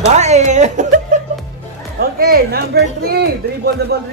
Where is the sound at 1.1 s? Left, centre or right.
Right.